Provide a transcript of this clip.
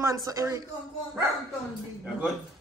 Man, so Eric. You good?